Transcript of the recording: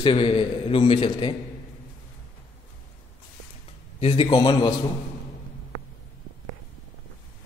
दूसरे रूम में चलते हैं। This is the common washroom.